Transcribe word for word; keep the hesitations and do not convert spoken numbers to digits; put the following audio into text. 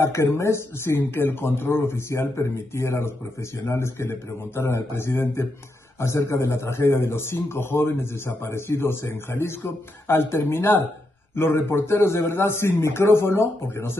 La kermés sin que el control oficial permitiera a los profesionales que le preguntaran al presidente acerca de la tragedia de los cinco jóvenes desaparecidos en Jalisco. Al terminar, los reporteros de verdad sin micrófono, porque no se